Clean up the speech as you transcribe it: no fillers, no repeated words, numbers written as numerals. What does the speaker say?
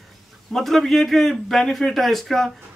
मतलब ये कि बेनिफिट है इसका।